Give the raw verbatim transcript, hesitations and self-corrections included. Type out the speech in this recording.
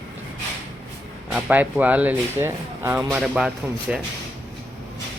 આ પાઇપ હાલેલી છે. આ અમારે બાથરૂમ છે.